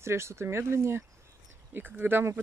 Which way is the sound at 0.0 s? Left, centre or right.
Right.